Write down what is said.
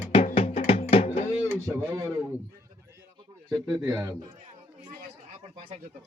એ સભાવાળો, કેટલેથી આયા?